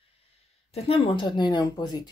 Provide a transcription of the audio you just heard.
Tehát nem mondhatni, hogy nagyon pozitív.